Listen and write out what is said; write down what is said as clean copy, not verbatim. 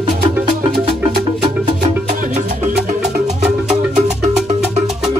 Anyị siri ike.